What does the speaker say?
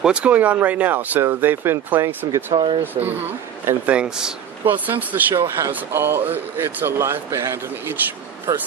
What's going on right now? So they've been playing some guitars and things. Well, since the show has all, it's a live band and each person